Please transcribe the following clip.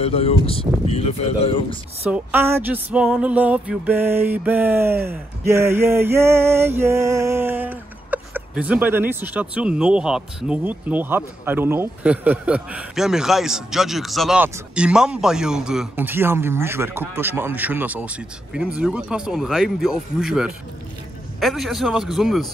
Bielefelder Jungs, Bielefelder Jungs. So I just wanna love you, baby. Yeah, yeah, yeah, yeah. Wir sind bei der nächsten Station, Nohut. Nohut, Nohut, I don't know. Wir haben hier Reis, Cacık, Salat, Imam Bayıldı. Und hier haben wir Mücver. Guckt euch mal an, wie schön das aussieht. Wir nehmen diese Joghurtpaste und reiben die auf Mücver. Endlich essen wir was Gesundes.